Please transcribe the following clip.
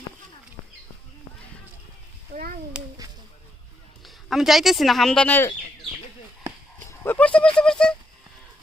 আমি যাইতেছি না হামদানের। ওই পড়ছে পড়ছে পড়ছে।